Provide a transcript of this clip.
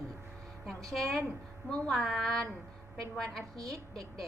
อย่างเช่น เมื่อวานเป็นวันอาทิตย์เด็ก